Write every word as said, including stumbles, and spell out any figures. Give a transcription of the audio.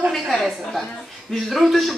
Ми хареса това. Между другото ще